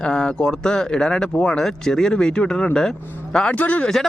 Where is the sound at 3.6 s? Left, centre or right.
Left.